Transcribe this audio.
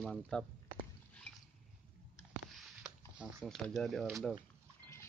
Mantap. Langsung saja di order.